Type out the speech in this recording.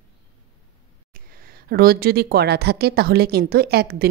রোদ যদি কড়া থাকে তাহলে কিন্তু একদিন।